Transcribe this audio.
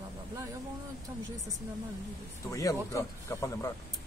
Bla, bla, bla. I ovo ono, tamo živi sasvim normalni ljudi. To je lud grad, kad padne mrak.